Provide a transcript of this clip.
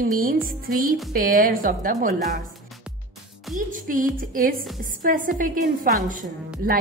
Means three pairs of the molars. Each teeth is specific in function.